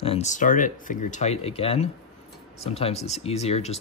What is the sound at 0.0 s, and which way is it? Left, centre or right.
Speech, left.